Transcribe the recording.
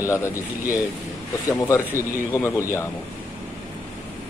Marmellata di ciliegie, possiamo farcirli come vogliamo.